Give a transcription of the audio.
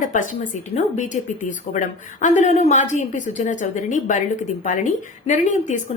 పశ్చిమ సీటును బీజేపీ తీసుకోవడం, అందులోనూ మాజీ ఎంపీ సుజనా చౌదరిని బరిలోకి దింపాలని నిర్ణయం తీసుకున్న.